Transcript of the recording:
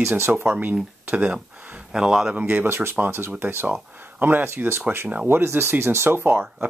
So far mean to them? And a lot of them gave us responses what they saw. I'm going to ask you this question now. What does this season so far, up